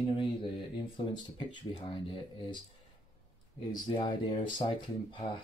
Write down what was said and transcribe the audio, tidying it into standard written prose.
The influence, the picture behind it is the idea of cycling past.